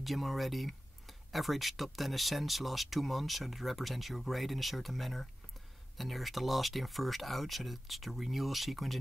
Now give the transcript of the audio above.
Gym already. Average top 10 ascents last 2 months, so that represents your grade in a certain manner. Then there's the last in first out, so that's the renewal sequence.